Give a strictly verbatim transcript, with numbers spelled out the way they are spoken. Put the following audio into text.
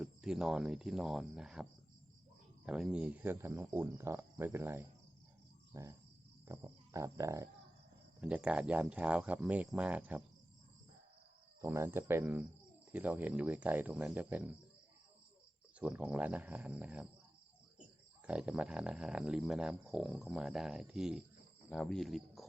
จุดที่นอนมีที่นอนนะครับ แต่ไม่มีเครื่องทำน้ำอุ่นก็ไม่เป็นไรนะก็อาบได้ บรรยากาศยามเช้าครับ เมฆมากครับ ตรงนั้นจะเป็นที่เราเห็นอยู่ไกลๆตรงนั้นจะเป็นส่วนของร้านอาหารนะครับ ใครจะมาทานอาหารริมแม่น้ำโขงก็มาได้ที่นาวีริมโข